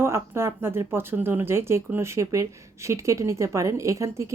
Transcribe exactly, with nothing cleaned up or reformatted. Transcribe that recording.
আপনারা আপনাদের পছন্দ অনুযায়ী যে কোনো শেপের শিট কেটে নিতে পারেন। এখান থেকে।